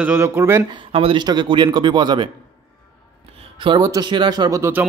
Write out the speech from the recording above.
যোগাযোগ করবেন, আমাদের স্টকে কোরিয়ান কপি পাওয়া যাবে। সর্বোচ্চ সেরা, সর্বোচ্চ।